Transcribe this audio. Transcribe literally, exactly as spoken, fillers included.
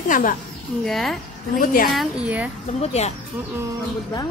Nggak, Mbak? Enggak. Lembut ya? Ringan, iya. Lembut ya? Mm-mm. Lembut banget.